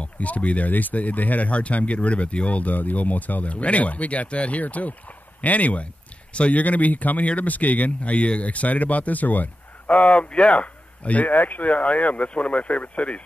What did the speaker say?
Used to be there. They had a hard time getting rid of it, the old motel there. But anyway, we got that here too. Anyway, so you're going to be coming here to Muskegon. Are you excited about this or what? Yeah. Actually, I am. That's one of my favorite cities.